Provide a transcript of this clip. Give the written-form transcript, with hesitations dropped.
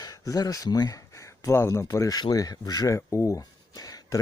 Зараз ми плавно перейшли вже у